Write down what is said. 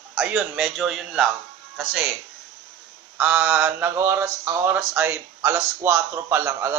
Ayun, medyo yun lang. Kasi, ang oras ay alas 4 pa lang, alas